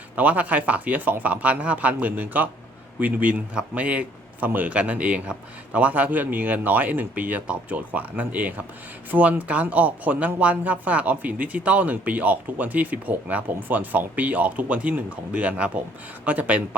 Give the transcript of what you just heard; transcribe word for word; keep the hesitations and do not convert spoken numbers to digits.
แต่ว่าถ้าใครฝากทีละสองสามพันห้าพันหมื่นหนึ่งก็ win-win ครับไม่ได้เสมอกันนั่นเองครับ แต่ว่าถ้าเพื่อนมีเงินน้อยไอ้หนึ่งปีจะตอบโจทย์กว่านั่นเองครับ ส่วนการออกผลรางวัลครับสลากออมสินดิจิตอลหนึ่งปีออกทุกวันที่ สิบหก นะครับผมส่วน สอง ปีออกทุกวันที่ หนึ่ง ของเดือนนะครับผมก็จะเป็น